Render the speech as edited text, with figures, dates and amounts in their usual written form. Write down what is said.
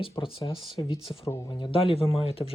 Процес відцифровування. Далі ви маєте вже.